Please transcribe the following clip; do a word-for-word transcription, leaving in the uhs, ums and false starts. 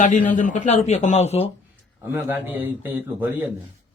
ગાડીની અંદર કેટલા રૂપિયા કમાવશો? અમે ગાડી એ રીતે એટલું ભરીએ ને.